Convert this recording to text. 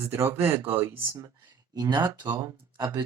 Zdrowy egoizm i na to, aby.